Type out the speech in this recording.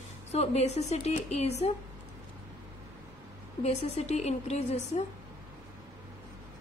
So basicity increases.